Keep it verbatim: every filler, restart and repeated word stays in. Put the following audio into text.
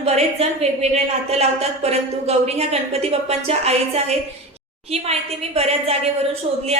बरेच जण वेगवेगळे नातं लावतात, परंतु गौरी ह्या गणपती बाप्पांच्या आईच आहेत. ही माहिती मी बऱ्याच जागेवरून शोधली.